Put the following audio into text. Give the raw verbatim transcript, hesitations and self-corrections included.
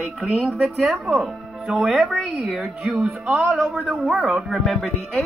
They cleaned the temple. So every year, Jews all over the world remember the